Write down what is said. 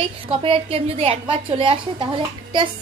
copyright claim যদি একবার চলে আসে তাহলে একটা